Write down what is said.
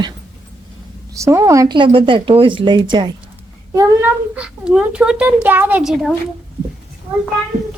શું આટલા બધા ટોયઝ લઈ જાય? એમનો હું છું તો ત્યારે જ રહું.